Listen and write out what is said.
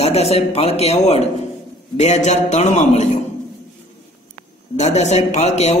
Dada Saheb Phalke award 2003માં મળ્યો. દાદા સાહેબ ફાળકે.